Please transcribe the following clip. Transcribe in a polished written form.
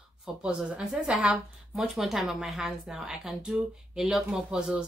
for puzzles. And since I have much more time on my hands now, I can do a lot more puzzles.